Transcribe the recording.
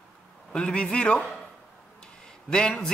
will be 0. Then